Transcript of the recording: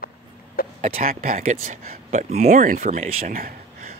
Attack packets, but more information.